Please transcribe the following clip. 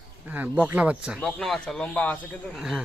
হ্যাঁ, বকনা বাচ্চা। বকনা বাচ্চা, লম্বা আছে কিন্তু। হ্যাঁ।